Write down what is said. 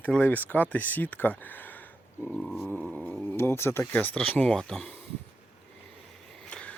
Металеві скати, сітка. Ну, це таке страшнувато.